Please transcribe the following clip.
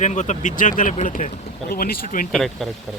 ಏನು ಗೊತ್ತಾ, ಬಿಜ್ಜಾಗದಲ್ಲೇ ಬೀಳುತ್ತೆ ಅದು 1:20. Correct correct correct.